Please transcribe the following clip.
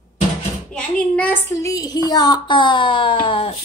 يعني الناس اللي هي.